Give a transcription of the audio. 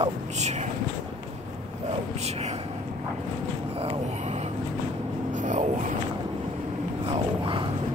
Ouch. Ouch. Ow. Ow. Ow.